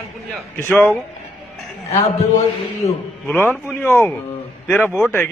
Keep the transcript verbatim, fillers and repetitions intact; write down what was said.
किसको आओगे? आप बुलवान पुनियो। बुलवान पुनियो आओगे? तेरा वोट है।